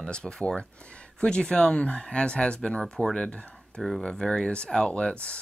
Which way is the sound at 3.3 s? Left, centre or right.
Left.